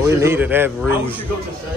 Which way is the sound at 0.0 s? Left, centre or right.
Centre.